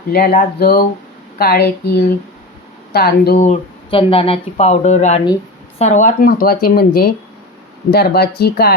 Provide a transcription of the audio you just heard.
आपल्याला जव, काळे तीळ, तांदूळ, चंदनाची पावडर आणि सर्वात महत्त्वाचे म्हणजे दर्भाची.